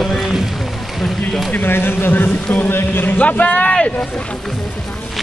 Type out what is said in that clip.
Proti jižským riderům za desítkou, to je Zlapej!